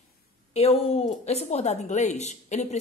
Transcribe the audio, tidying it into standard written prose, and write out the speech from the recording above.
Esse bordado inglês, ele